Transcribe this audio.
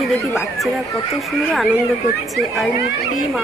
দেখি বাচ্চারা কত সুন্দর আনন্দ করছে আর মিকি।